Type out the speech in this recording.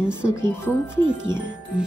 颜色可以丰富一点。